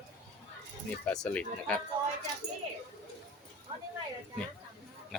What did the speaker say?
นี่ปลาสลิดนะครับ นี่นะ